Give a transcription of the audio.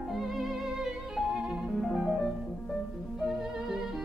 (no speech)